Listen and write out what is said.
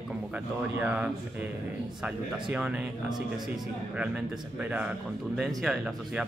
Convocatorias, salutaciones, así que sí, realmente se espera contundencia de la sociedad.